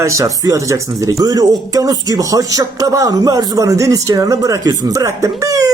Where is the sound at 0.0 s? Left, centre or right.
Right.